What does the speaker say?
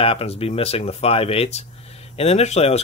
Happens to be missing the 5/8. And initially I was